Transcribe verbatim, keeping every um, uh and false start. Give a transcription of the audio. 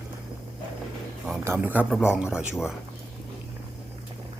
ลองตามดูครับรับรองอร่อยชัวร์